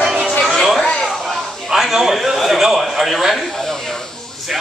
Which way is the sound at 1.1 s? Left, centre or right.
Centre.